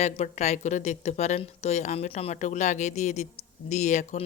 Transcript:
একবার ট্রাই করে দেখতে পারেন। তো আমি টমেটোগুলো আগে দিয়ে এখন।